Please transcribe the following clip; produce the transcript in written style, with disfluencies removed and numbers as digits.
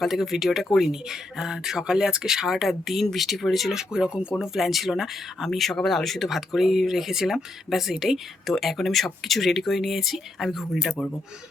থেকে ভিডিওটা করিনি। সকালে আজকে সারাটা দিন বৃষ্টি পড়েছিল, ওইরকম কোনো প্ল্যান ছিল না। আমি সকালবেলা আলু সিদ্ধ ভাত করেই রেখেছিলাম, ব্যাস এটাই। তো এখন আমি সব কিছু রেডি করে নিয়েছি, আমি ঘুগনিটা করব।